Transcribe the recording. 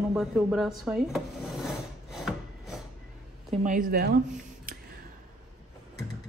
Não bateu o braço aí. Tem mais dela.